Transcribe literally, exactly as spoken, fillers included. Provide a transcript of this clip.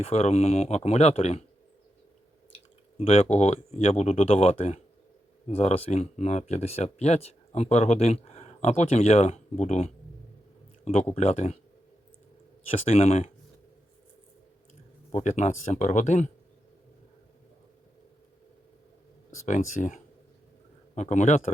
Ферумному акумуляторі, до якого я буду додавати, зараз він на п'ятдесят п'ять ампер годин, а потім я буду докупляти частинами по п'ятнадцять ампер годин з пенсії акумулятора.